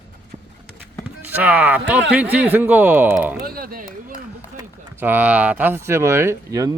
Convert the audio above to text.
자, 또 핀칭 성공. 자, 5점을 연.